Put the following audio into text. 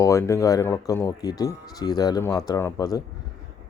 പോയിൻറ്റും കാര്യങ്ങളൊക്കെ നോക്കിയിട്ട് ചെയ്താൽ മാത്രമാണ് അപ്പോൾ അത്.